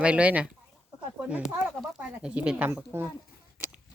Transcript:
ไว้เลยนะ ฝนมันเช้าแล้วก็บ่ไปละ เดี๋ยวสิไปตำบักหุ่ง